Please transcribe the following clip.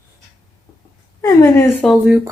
Hemen el sallıyor.